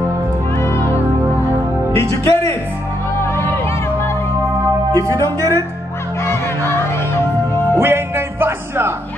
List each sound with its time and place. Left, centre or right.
0.6 s music: left
2.0 s speech: left
3.2 s music: left
4.9 s music: right
6.2 s music: left
7.8 s music: right